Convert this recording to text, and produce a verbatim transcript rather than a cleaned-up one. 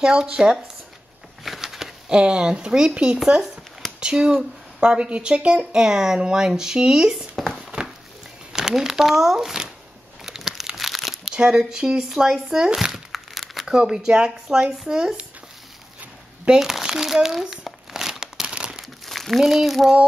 Kale chips, and three pizzas, two barbecue chicken and one cheese, meatballs, cheddar cheese slices, Colby Jack slices, baked Cheetos, mini roll.